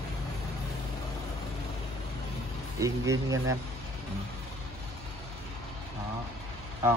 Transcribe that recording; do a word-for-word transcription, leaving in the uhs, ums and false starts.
Yên ghim nha anh em. Đó.